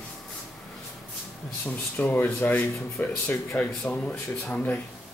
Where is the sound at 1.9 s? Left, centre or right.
Left.